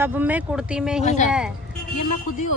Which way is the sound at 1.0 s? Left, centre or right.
Centre.